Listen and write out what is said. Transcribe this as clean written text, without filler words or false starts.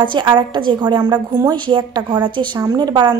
আছে, আর একটা যে ঘরে আমরা ঘুমোই সে একটা ঘর আছে, সামনের বারান্দা।